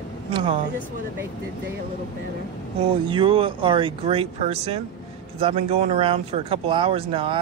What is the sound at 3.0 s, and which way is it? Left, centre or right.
Speech, centre.